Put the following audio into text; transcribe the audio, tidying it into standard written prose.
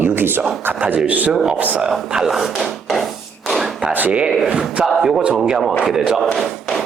6이죠. 같아질 수 없어요. 달라. 다시. 자, 요거 전개하면 어떻게 되죠?